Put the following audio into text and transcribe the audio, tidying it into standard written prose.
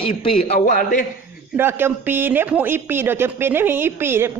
อีปี้ เอาว่าดิ ดอกจำปีเหน็บหูอีปี้ ดอกจำปีเหน็บหูอีปี้